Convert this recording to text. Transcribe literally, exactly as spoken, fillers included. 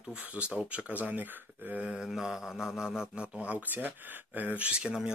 Zostało przekazanych na, na, na, na, na tą aukcję. Wszystkie namiary.